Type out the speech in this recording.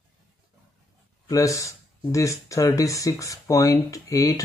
plus this 36.8